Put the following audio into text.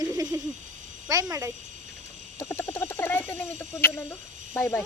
ಬಾಯ್ ಮಾಡಾಯ್ತು. ಚೆನ್ನಾಯ್ತು ನಿಮಗೆ ಕುಂದು ನಂದು. ಬಾಯ್ ಬಾಯ್.